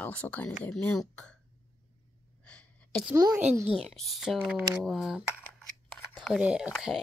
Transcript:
Also kind of their milk. It's more in here, so put it, okay.